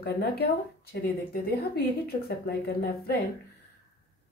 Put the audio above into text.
करना क्या होगा चलिए देखते हैं। तो यहाँ पे यही ट्रिक्स अप्लाई करना है फ्रेंड।